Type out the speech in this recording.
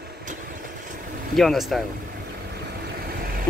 Где он оставил?